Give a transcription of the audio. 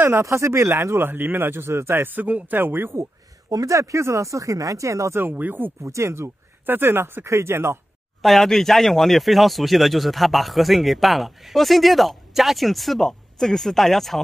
这呢，它是被拦住了，里面呢就是在施工，在维护。我们在平时呢是很难见到这种维护古建筑，在这里呢是可以见到。大家对嘉庆皇帝非常熟悉的就是他把和珅给办了，和珅跌倒，嘉庆吃饱，这个是大家常。